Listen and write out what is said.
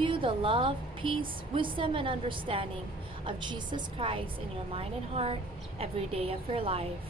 You the love, peace, wisdom, and understanding of Jesus Christ in your mind and heart every day of your life.